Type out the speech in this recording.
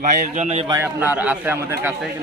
ভাইয়ের জন্য এই ভাই আপনার আছে আমাদের কাছে।